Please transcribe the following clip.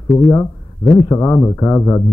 סוריה, ונשארה המרכז.